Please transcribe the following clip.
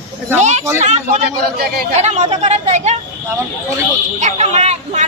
এটা মজা করার জায়গা। একটা।